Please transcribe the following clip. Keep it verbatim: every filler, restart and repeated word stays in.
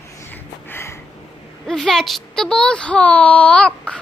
Vegetable Talk.